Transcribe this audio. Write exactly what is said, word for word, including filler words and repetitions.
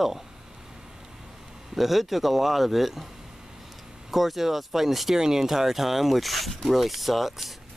The hood took a lot of it. Of course, I was fighting the steering the entire time, which really sucks.